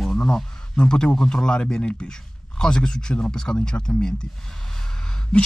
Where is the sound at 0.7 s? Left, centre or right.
Left.